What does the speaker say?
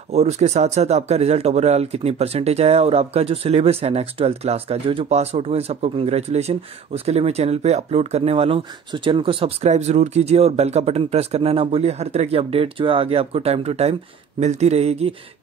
और उसके साथ साथ आपका रिजल्ट ओवरऑल कितनी परसेंटेज आया और आपका जो सिलेबस है next 12th class का, जो जो पास आउट हुए हैं सबको कंग्रेचुलेशन, उसके लिए मैं चैनल पे अपलोड करने वाला हूँ। सो चैनल को सब्सक्राइब जरूर कीजिए और बेल का बटन प्रेस करना ना भूलिए। हर तरह की अपडेट जो है आगे आपको time to time मिलती रहेगी।